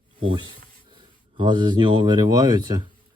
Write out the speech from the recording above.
Ось. Гази з нього вириваються.